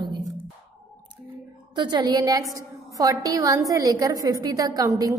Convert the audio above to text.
तो चलिए नेक्स्ट 41 से लेकर 50 तक काउंटिंग।